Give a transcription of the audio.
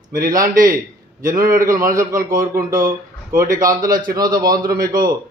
మీరు ఇలాంటి జన్మదిన వేడుకలు మనసు కోరుకుంటూ కోటి కాంతుల చిరునవ్వుతో భగవంతుడు మీకు.